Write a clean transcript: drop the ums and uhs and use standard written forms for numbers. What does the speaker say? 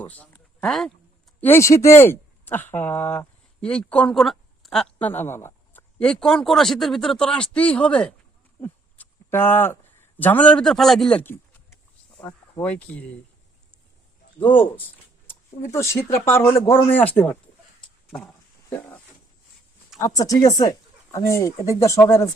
হ্যাঁ, এই শীতে, আহা, এই কনকনা, না না না না, এই কনকনা শীতের ভিতরে তোর আসতেই হবে। একটা ঝামেলার ভিতরে ফালাই দিলে আর কি। কয় কি রে? দোষ, তুমি তো শীতটা পার হলে গরমে আসতে পারতো না। আচ্ছা ঠিক আছে, আমি এদিক দিয়ে সব অ্যারেঞ্জ।